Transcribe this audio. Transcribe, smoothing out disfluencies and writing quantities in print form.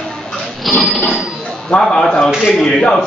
他把导线也绕。